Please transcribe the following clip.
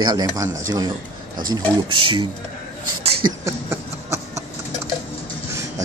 即刻靚翻，頭先個樣，頭先好肉酸。頭